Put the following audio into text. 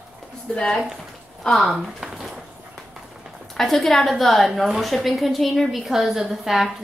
This is the bag. I took it out of the normal shipping container because of the fact